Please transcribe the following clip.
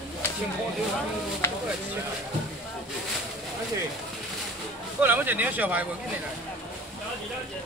1000块对，过来1000。过来，我一两小牌无紧的来。